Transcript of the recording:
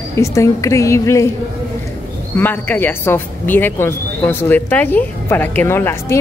Está increíble. Marca Yasoft. Viene con su detalle para que no lastime.